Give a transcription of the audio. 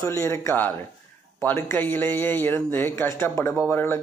சொல்லியிருக்கார். படுக்கையிலேயே இருந்து கஷ்டப்படுபவர்களுக்கு.